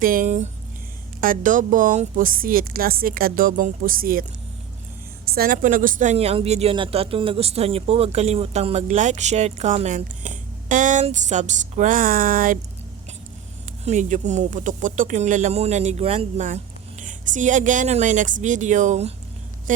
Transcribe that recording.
Ating adobong pusit, classic adobong pusit. Sana po nagustuhan niyo ang video na to at kung nagustuhan niyo po, huwag kalimutang mag-like, share, comment, and subscribe. Medyo pumuputok-putok yung lalamunan ni Grandma. See you again on my next video.